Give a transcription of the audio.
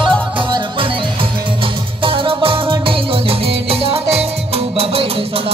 खबर पड़े तारो बाहडी गोली ने डिगाटे।